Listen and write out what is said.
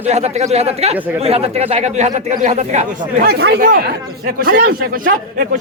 2000 টাকা, 2000 টাকা, 2000 টাকা জায়গা, 2000 টাকা, 2000 টাকা, 2000 টাকা, 2100, 2100, 2100, 2100।